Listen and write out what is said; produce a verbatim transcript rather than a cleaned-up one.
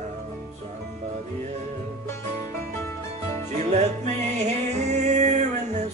Somebody else. She left me here in this.